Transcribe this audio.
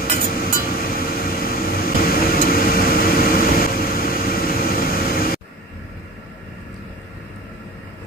(no speech)